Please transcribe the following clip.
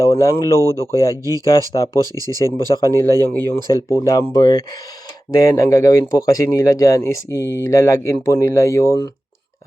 Ng load o kaya GCash, tapos isisend mo sa kanila yung iyong cellphone number. Then, ang gagawin po kasi nila dyan is ilalagin po nila yung